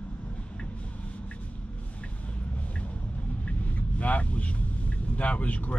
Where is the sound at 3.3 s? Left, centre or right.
Left.